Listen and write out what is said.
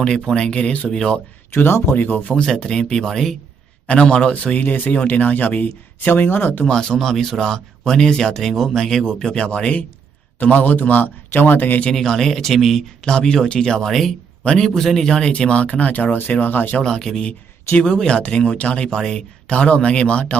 တွေဖော်နိုင်ခဲ့တယ်ဆိုပြီးတော့ဂျူသားဖော်တွေကိုဖုန်းဆက်သတင်းပေးပါတယ်။အဲနောက်မှာတော့ဆိုကြီးလေးစေယုံတင်ထားရပြီးဆရာဝန်ကတော့သူ့မဆုံးသွားပြီဆိုတာဝမ်းနည်းစရာသတင်းကိုမန်ခဲကိုပြောပြပါတယ်။သူမကိုသူမကျောင်းကတငယ်ချင်းတွေကလည်းအချိန်မီလာပြီးတော့ကြည့်ကြပါတယ်။ဝမ်းနည်းပူဆွေးနေကြတဲ့အချိန်မှာခဏကြာတော့ဆေရာကရောက်လာခဲ့ပြီးကြေကွဲဖွယ်ရာသတင်းကိုကြားလိုက်ပါတယ်။ဒါတော့မန်ခဲမှာ